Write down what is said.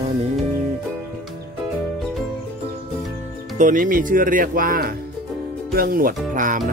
นี้ ตัวนี้มีชื่อเรียกว่า เฟื่องหนวดพราหมณ์